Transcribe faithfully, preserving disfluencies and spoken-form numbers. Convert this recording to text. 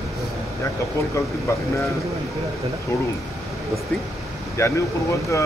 या कपोलकल्पित बातम्या सोडून जाणीवपूर्वक.